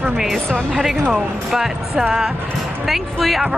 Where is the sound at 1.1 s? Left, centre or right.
Centre.